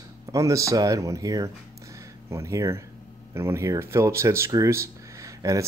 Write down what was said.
On this side, one here, one here, and one here, Phillips head screws, and it's